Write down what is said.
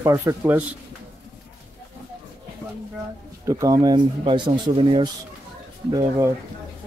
Perfect place to come and buy some souvenirs. There are.